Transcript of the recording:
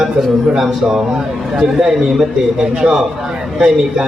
ถนนพระราม2จึงได้มีมติเห็นชอบให้มีการ